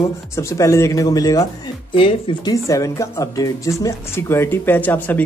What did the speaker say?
सबसे पहले देखने को मिलेगा A57 का अपडेट, जिसमें सिक्योरिटी पैच आप सभी।